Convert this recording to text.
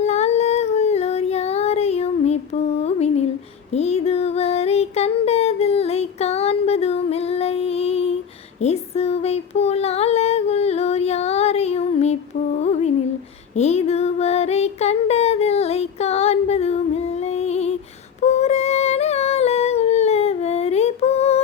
அழகுள்ளோர் யாரையும் இப்பூவினில் இதுவரை கண்டதில்லை, காண்பதுமில்லை. இயேசுவை போல் அழகுள்ளோர் யாரையும் இப்பூவினில் இதுவரை கண்டதில்லை, காண்பதுமில்லை. பூரண அழகுள்ளவரே.